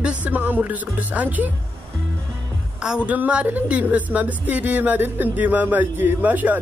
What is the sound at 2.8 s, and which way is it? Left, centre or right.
A woman's voice, centre.